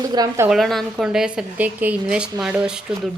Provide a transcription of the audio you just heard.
1 gram ತಗೊಳ್ಳೋಣ ಅಂದ್ಕೊಂಡೆ, ಸದ್ಯಕ್ಕೆ ಇನ್ವೆಸ್ಟ್ ಮಾಡುವಷ್ಟು ದುಡ್ಡು.